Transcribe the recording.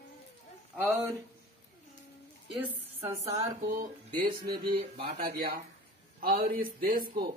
और इस संसार को देश में भी बांटा गया और इस देश को।